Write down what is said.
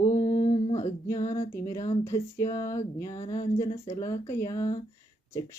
ఓం అజ్ఞానతిమిరాంధస్య జ్ఞానాంజనశలాకయా.